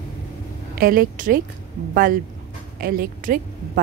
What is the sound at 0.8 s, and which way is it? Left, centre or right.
Speech, right.